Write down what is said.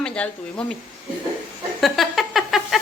જ હાલતું હોય મમ્મી.